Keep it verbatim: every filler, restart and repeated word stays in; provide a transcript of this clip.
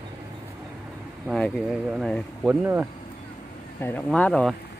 Này thì chỗ này cuốn nữa. Này nó mát rồi.